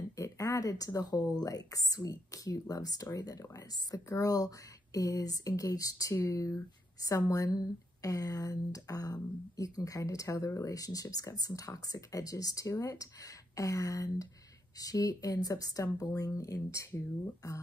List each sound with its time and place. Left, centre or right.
0.1 s speech: left